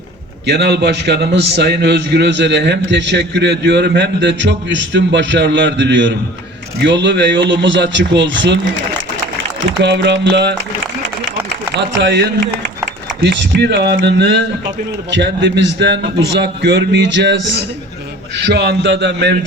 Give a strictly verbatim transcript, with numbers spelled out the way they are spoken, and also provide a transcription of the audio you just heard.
Genel Başkanımız Sayın Özgür Özel'e hem teşekkür ediyorum hem de çok üstün başarılar diliyorum. Yolu ve yolumuz açık olsun. Bu kavramla Hatay'ın hiçbir anını kendimizden uzak görmeyeceğiz. Şu anda da mevcut.